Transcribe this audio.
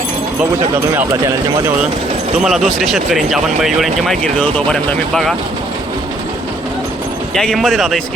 बघू शकता तुम्ही आपल्या चॅनलच्या माध्यमातून. तुम्हाला दुसरे शेतकऱ्यांची आपण बैलजोड्यांची माहिती देतो, तोपर्यंत मी बघा. क्या किंमत आहे दादा इसकी?